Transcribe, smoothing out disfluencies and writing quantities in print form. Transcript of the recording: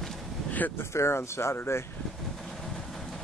Hit the fair on Saturday.